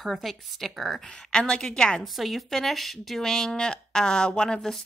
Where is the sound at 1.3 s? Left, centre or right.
Centre.